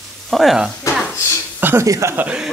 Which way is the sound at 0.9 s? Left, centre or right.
Left.